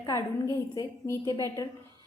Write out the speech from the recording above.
काढून घ्यायचे. मी इथे बॅटर.